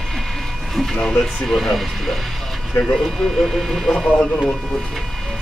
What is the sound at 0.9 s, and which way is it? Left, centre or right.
Speech, centre.